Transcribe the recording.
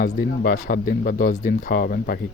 5 দিন বা 7 দিন বা 10 দিন খাওয়াবেন পাখি।